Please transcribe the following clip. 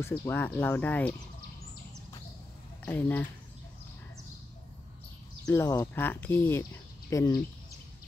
รู้สึกว่าเราได้ อะไรนะ หล่อพระที่เป็น